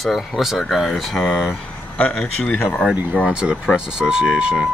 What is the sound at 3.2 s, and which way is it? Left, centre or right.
Speech, centre.